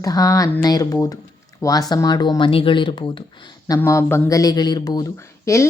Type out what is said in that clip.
ಅನ್ನ ಇರ್ಬೋದು, ವಾಸ ಮಾಡುವ ಮನೆಗಳಿರ್ಬೋದು, ನಮ್ಮ ಬಂಗಲೆಗಳಿರ್ಬೋದು. ಎಲ್ಲ.